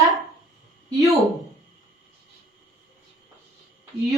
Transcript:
U.